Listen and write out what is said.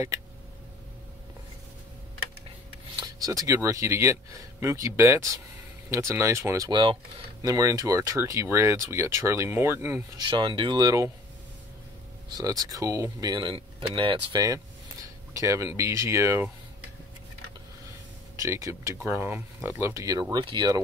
So that's a good rookie to get. Mookie Betts. That's a nice one as well. And then we're into our Turkey Reds. We got Charlie Morton, Sean Doolittle. So that's cool, being a Nats fan. Cavan Biggio, Jacob deGrom. I'd love to get a rookie out of